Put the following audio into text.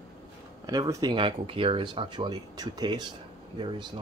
And everything I cook here is actually to taste. There is no